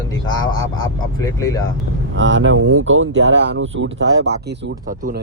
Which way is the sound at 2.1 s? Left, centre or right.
Right.